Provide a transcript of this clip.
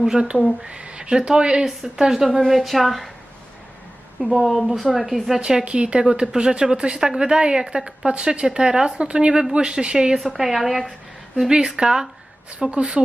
Że to jest też do wymycia, bo są jakieś zacieki i tego typu rzeczy, bo to się tak wydaje, jak tak patrzycie teraz, no to niby błyszczy się i jest ok, ale jak z bliska sfokusuję.